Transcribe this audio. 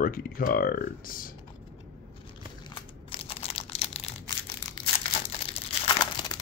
Rookie cards.